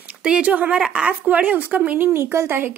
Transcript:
तो ये जो हमारा आस्क वर्ड है उसका मीनिंग निकलता है।